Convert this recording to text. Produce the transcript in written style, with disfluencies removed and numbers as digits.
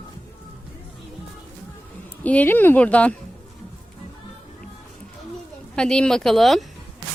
İnelim mi buradan? Hadi in bakalım.